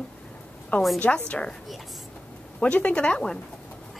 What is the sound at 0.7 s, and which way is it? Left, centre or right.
Speech, left.